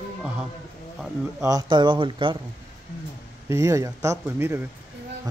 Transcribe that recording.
Ajá. Hasta debajo del carro. Sí, allá está, pues mire, ve.